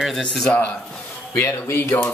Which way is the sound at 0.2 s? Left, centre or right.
Centre.